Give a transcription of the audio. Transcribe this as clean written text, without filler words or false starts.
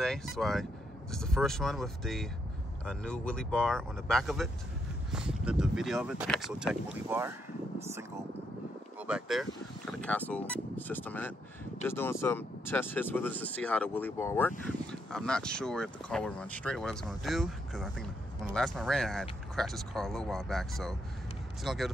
So this is the first one with the new wheelie bar on the back of it. Did the video of it, the Exotek wheelie bar, single wheel back there, got a castle system in it. Just doing some test hits with it to see how the wheelie bar works. I'm not sure if the car will run straight or what I was gonna do, because I think when the last time I ran, I had crashed this car a little while back. So it's gonna give the